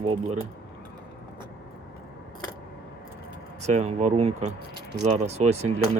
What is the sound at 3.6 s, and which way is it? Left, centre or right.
Speech, right.